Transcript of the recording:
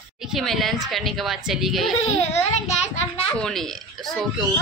देखिए मैं लंच करने के बाद चली गई थी सोने, तो सो के।